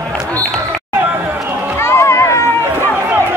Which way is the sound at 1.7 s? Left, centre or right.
Left.